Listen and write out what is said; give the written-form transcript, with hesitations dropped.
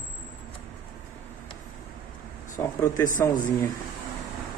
Só uma proteçãozinha.